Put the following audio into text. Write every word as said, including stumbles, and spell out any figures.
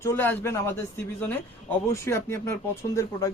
চলে আসবেন আমাদের সিভিজনে। অবশ্যই আপনি আপনার পছন্দের প্রোডাক্ট।